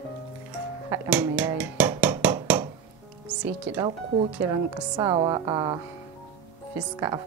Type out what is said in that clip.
Haɗin mu yayi. Sai ki ɗauko ki rinƙa sawa a fiska.